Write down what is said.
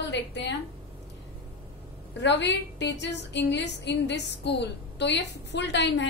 देखते हैं, Ravi teaches English in this school, तो ये फुल टाइम है।